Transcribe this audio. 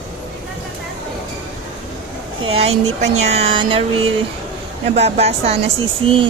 Kaya hindi pa niya nababasa, nasisin.